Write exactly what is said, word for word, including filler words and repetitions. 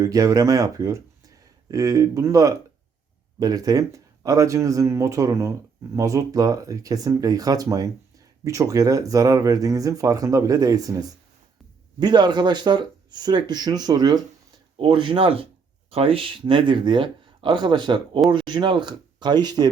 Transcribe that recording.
Gevreme yapıyor. Ee, bunu da belirteyim. Aracınızın motorunu mazotla kesinlikle yıkatmayın. Birçok yere zarar verdiğinizin farkında bile değilsiniz. Bir de arkadaşlar sürekli şunu soruyor. Orijinal kayış nedir diye. Arkadaşlar, orijinal kayış diye